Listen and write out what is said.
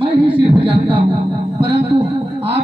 मैं ही सिर्फ जानता हूँ, परंतु आप।